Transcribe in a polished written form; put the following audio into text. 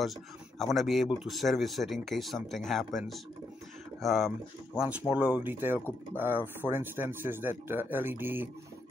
I want to be able to service it in case something happens. One small little detail, for instance, is that LED.